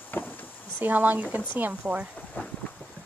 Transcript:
See how long you can see him for.